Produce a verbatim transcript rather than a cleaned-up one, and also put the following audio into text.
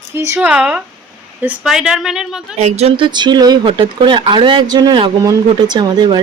কিছু স্পাইডারম্যানের মতো। একজন তো ছিলই, হঠাৎ করে আরো একজনের আগমন ঘটেছে আমাদের বাড়ি।